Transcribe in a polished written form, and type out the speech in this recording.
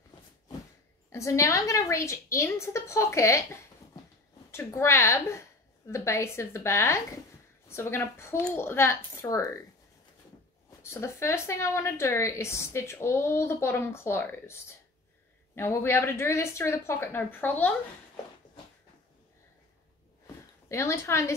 And so now I'm going to reach into the pocket to grab the base of the bag. So we're going to pull that through. So the first thing I want to do is stitch all the bottom closed. Now we'll be able to do this through the pocket, no problem. The only time this